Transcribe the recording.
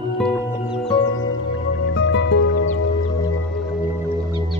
(no speech)